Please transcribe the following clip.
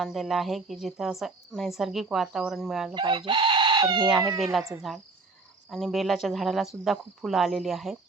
बांधलेलं आहे की जिथं असं नैसर्गिक वातावरण मिळालं पाहिजे. तर हे आहे बेलाचं झाड आणि बेलाच्या झाडाला सुद्धा खूप फुलं आलेली आहेत.